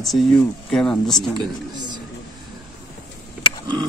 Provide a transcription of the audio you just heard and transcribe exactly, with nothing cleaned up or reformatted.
So you can understand. You can understand.